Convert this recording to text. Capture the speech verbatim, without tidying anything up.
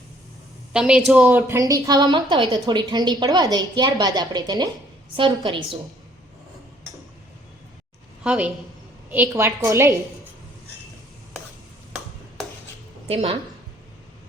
તમે જો ઠંડી ખાવા માંગતા હોય તો થોડી ઠંડી પડવા દઈ, ત્યારબાદ આપણે તેને સર્વ કરીશું. હવે એક વાટકો લઈ તેમાં.